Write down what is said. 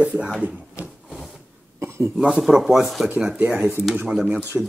Ferrado, irmão. Nosso propósito aqui na Terra é seguir os mandamentos de